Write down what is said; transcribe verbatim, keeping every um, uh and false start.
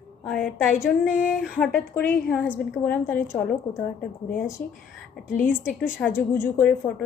আর তাই জন্যে হঠাৎ করেই হাজব্যান্ডকে বললাম তাহলে চলো কোথাও একটা ঘুরে আসি, অ্যাটলিস্ট একটু সাজুগুজু করে ফটো।